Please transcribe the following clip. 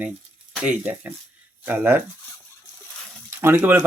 এই দেখেন কালার। অনেকে বলে।